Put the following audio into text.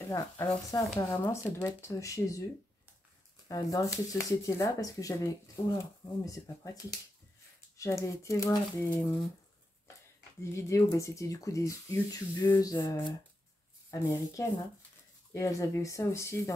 Là, alors ça, apparemment, ça doit être chez eux, dans cette société-là, parce que j'avais... Oula, oh, mais c'est pas pratique. J'avais été voir des vidéos, ben, c'était du coup des youtubeuses américaines, hein, et elles avaient ça aussi.